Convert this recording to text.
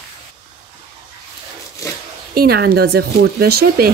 این اندازه خورد بشه.